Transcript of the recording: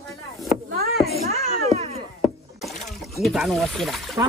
来来。你端着我洗吧。